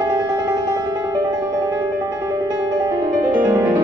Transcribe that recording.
(no speech)